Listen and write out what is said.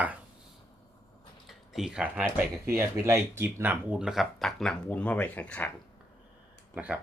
ที่ขาดหายไปก็คือแอดวิไลจิบน้ำอุ่นนะครับ ตักน้ำอุ่นมาไว้ข้างๆ นะครับ